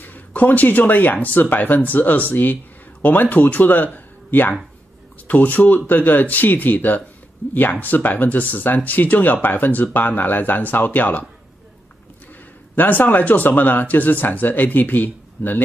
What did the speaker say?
空气中的氧是21%，我们吐出的氧，吐出这个气体的氧是13%，其中有8%拿来燃烧掉了。燃烧来做什么呢？就是产生 ATP 能量。